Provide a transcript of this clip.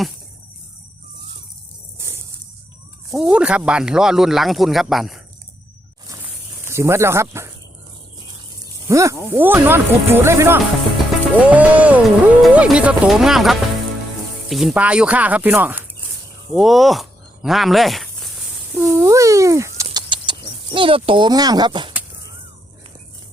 พูนครับบันรอรุ่นหลังพุ่นครับบัน สิเมดแล้วครับ เฮ้ยโอ้ยนอนกูดจูดเลยพี่น้อง โอ้ ยมีแตะโตมงามครับ ตีนปลาอยู่ข้าครับพี่น้อง โอ้ งามเลย อุ้ย นี่แตะโตมงามครับ